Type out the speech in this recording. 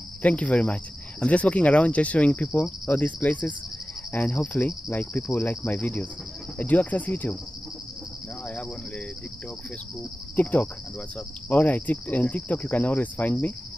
Thank you very much. I'm just walking around, just showing people all these places, and hopefully, like, people will like my videos. Do you access YouTube? No, I have only TikTok, Facebook, TikTok and WhatsApp. All right, and TikTok you can always find me.